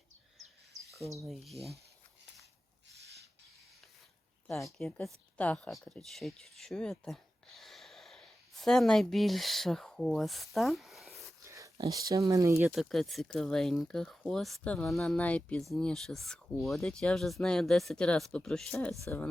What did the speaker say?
Коли є. Так, якась птаха кричить, чуєте? Це найбільша хоста. А ще в мене є така цікавенька хоста, вона найпізніше сходить. Я вже з нею 10 разів попрощаюся, вона.